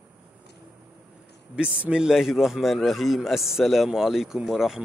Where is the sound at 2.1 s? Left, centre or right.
Centre.